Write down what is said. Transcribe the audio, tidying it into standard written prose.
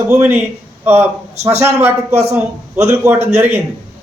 భూమిని శ్మశాన వాటిక కోసం వదులుకోవటం జరిగింది.